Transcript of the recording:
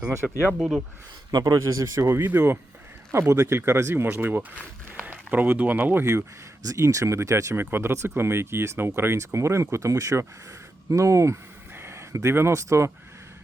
Значить, я буду на протязі всього відео або декілька разів, можливо, проведу аналогію з іншими дитячими квадроциклами, які є на українському ринку, тому що, ну, 90.